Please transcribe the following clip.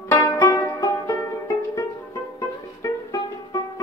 (no speech)